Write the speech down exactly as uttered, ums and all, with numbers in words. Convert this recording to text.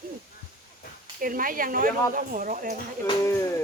เห็นไหมอย่างน้อยลุงก็หัวเราะแล้วนะคะ เออ